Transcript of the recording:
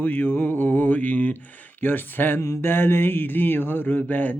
Oy, oy. Görsem de leyliyor ben.